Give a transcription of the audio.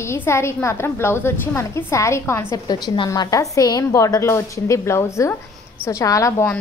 ఈ శారీకి మాత్రం బ్లౌజ్ వచ్చి మనకి శారీ కాన్సెప్ట్ వచ్చిందనమాట. సేమ్ బార్డర్లో వచ్చింది బ్లౌజ్. సో చాలా బాగుంది.